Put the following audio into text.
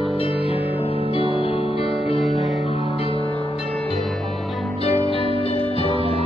(no speech)